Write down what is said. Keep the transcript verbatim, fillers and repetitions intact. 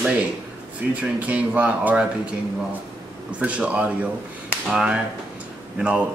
Lay, featuring King Von, R I P King Von, official audio. Alright, you know.